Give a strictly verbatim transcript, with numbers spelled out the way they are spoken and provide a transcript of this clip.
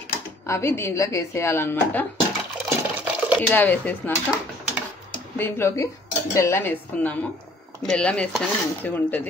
అవి దీంట్లోకి వేసేయాలన్నమాట. ఇలా వేసేసినాక దీంట్లోకి బెల్లం వేసుకుందాము. బెల్లం వేస్తేనే మంచిగా ఉంటుంది.